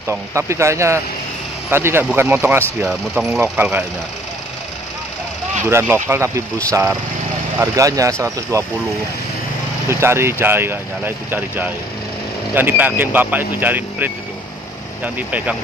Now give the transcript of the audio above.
Tapi kayaknya tadi kayak bukan montong asli ya, montong lokal kayaknya. Durian lokal tapi besar. Harganya 120. Itu cari jahe kayaknya lah, itu cari jahe. Yang dipegang bapak itu jaring prit itu. Yang dipegang.